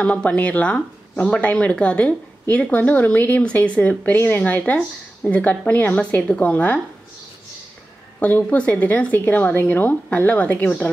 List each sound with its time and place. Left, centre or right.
0.0 s speech: centre
8.2 s a woman's voice: centre